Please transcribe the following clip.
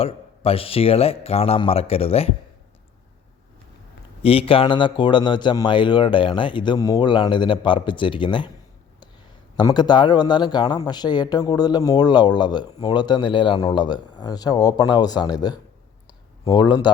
പക്ഷികളെ കാണാൻ മറക്കരുതേ. ഈ കാണുന്ന കൂടെന്ന് വെച്ചാൽ മയിലുകളുടെയാണ്. ഇത് മുകളിലാണ് ഇതിനെ പാർപ്പിച്ചിരിക്കുന്നത്. നമുക്ക് താഴെ വന്നാലും കാണാം, പക്ഷേ ഏറ്റവും കൂടുതൽ മുകളിലാണ് ഉള്ളത്, മുകളിലത്തെ നിലയിലാണുള്ളത്. പക്ഷേ ഓപ്പൺ ഹൗസാണിത്. മുകളിലും.